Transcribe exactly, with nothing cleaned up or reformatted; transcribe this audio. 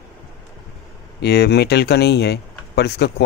ये मेटल का नहीं है, पर इसका।